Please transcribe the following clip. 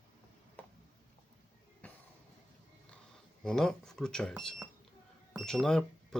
Вона включається. Починає.